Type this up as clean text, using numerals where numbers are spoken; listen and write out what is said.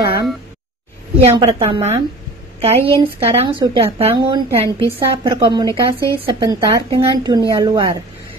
Yang pertama, Kayin sekarang sudah bangun dan bisa berkomunikasi sebentar dengan dunia luar.